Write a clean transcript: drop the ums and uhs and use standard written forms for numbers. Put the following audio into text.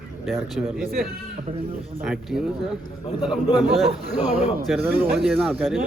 Direction വേറെ level. Acting എന്ന് വെച്ചാൽ നമ്മൾ ചെറുതെറു റോൾ ചെയ്യുന്ന ആൾക്കാർ.